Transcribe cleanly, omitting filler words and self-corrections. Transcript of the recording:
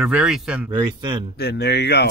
They're very thin, very thin. Then there you go.